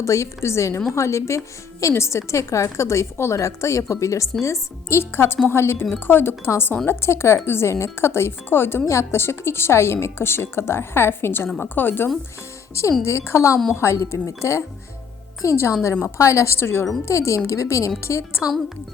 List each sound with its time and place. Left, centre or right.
0.0 s a woman's voice: left
13.1 s a woman's voice: left